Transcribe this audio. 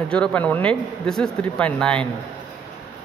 0.18, this is 3.9.